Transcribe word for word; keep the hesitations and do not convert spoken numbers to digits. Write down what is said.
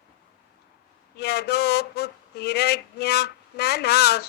యదో పుత్తిరజ్ఞ.